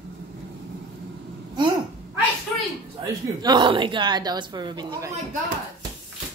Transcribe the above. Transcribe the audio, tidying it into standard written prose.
Ice cream! It's ice cream. Oh my God, that was for Ruben Levi. Oh my God.